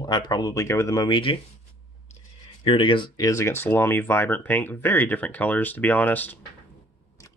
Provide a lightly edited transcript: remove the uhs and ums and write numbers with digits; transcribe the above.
I'd probably go with the Momiji. Here it is against Lamy Vibrant Pink. Very different colors, to be honest.